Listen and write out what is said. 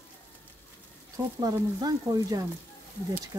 Toplarımızdan koyacağım. Bir de çıkar.